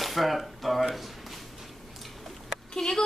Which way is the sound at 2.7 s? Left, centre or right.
Centre.